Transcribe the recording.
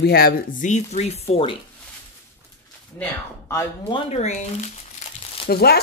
We have Z340. Now, I'm wondering, because last